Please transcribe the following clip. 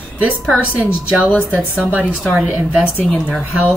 This person's jealous that somebody started investing in their health.